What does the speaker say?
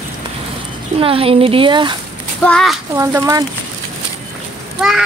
Nah, ini dia. Wah, teman-teman. Wah.